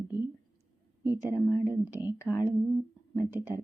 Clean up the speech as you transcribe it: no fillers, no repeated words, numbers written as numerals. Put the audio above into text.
ಈ ಥರ ಮಾಡಿದ್ರೆ ಕಾಳು ಮತ್ತು ತರಕಾರಿ.